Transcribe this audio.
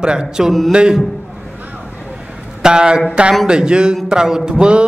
ព្រះជន្មនេះ តើកម្មដែលយើងត្រូវធ្វើ។